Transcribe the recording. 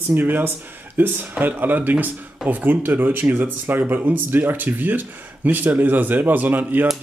Gewehrs, ist halt allerdings aufgrund der deutschen Gesetzeslage bei uns deaktiviert. Nicht der Laser selber, sondern eher